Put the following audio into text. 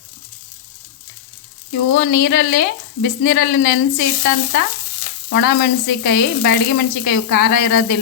ಇವು ನೀರಲ್ಲಿ ಬಿಸಿನೀರಲ್ಲಿ ನೆನೆಸಿ ಇಟ್ಟಂಥ ಒಣ ಮೆಣಸಿಕಾಯಿ, ಬ್ಯಾಡಗಿ ಮೆಣಸಿಕಾಯಿ, ಖಾರ ಇರೋದಿಲ್ಲ.